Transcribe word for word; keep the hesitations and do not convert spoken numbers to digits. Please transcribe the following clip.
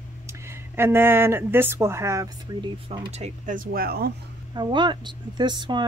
And then this will have three D foam tape as well. I want this one.